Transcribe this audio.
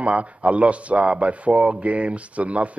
Lost by 4 games to nothing.